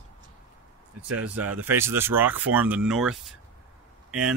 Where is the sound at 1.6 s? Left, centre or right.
Centre.